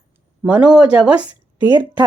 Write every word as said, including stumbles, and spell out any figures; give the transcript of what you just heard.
మనోజవస్ తీర్థ.